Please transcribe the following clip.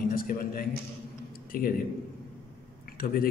Minus के बन जाएंगे, ठीक है जी। तो अभी।